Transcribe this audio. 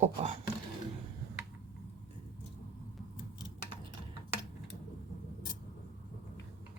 Опа.